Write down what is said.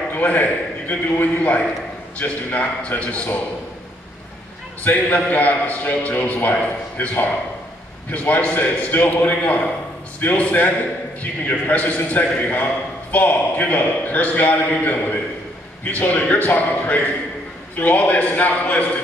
Go ahead. You can do what you like. Just do not touch his soul. Satan left God and struck Job's wife, his heart. His wife said, still holding on, still standing, keeping your precious integrity, huh? Fall, give up, curse God and be done with it. He told her, you're talking crazy. Through all this, not once did